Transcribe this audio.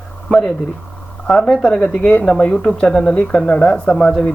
ಮರೆಯದಿರಿ. 6ನೇ ತರಗತಿಗೆ ನಮ್ಮ ಯೂಟ್ಯೂಬ್ ಚಾನಲ್ನಲ್ಲಿ ಕನ್ನಡ, ಸಮಾಜ.